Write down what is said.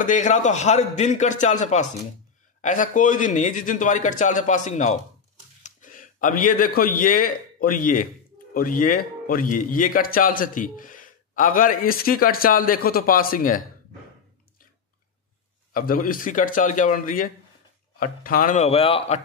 देख रहा हूं तो हर दिन कटचाल से पासिंग है, ऐसा कोई दिन नहीं है जिस दिन तुम्हारी कटचाल से पासिंग ना हो। अब ये देखो, ये और ये और ये और ये कटचाल से थी। अगर इसकी कटचाल देखो तो पासिंग है। अब देखो इसकी कटचाल क्या बन रही है, 98 हो गया।